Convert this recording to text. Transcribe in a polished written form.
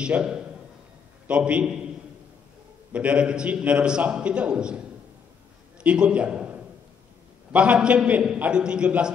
T-shirt, topi, bendera kecil, bendera besar, kita uruskan. Ikut jadual. Bahan kempen ada 13.